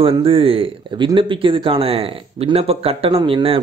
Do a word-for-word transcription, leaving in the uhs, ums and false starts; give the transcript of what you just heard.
வந்து விண்ணப்பிக்கிறதுக்கான விண்ணப்ப கட்டணம் என்ன?